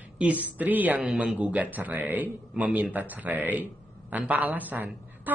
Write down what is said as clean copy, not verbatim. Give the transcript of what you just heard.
Istri yang menggugat cerai, meminta cerai tanpa alasan.